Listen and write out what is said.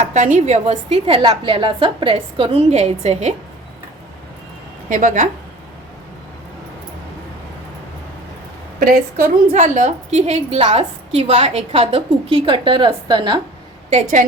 हाताने व्यवस्थित ह्याला आपल्याला असं प्रेस करून घ्यायचं आहे. हे बघा, प्रेस करून झालं की हे ग्लास किंवा एखादं कुकी कटर असतं ना, त्याच्याने.